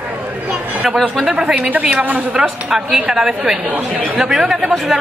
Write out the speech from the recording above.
Bueno, pues os cuento el procedimiento que llevamos nosotros aquí cada vez que venimos. Lo primero que hacemos es dar